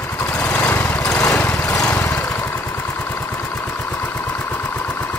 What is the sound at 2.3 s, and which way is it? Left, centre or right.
Vehicle, left.